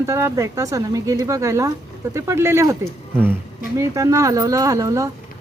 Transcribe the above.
नंतर अर्धा एक तासानं मी गेली बघायला तर ते पडलेले होते. मग मी त्यांना हलवलं हलवलं.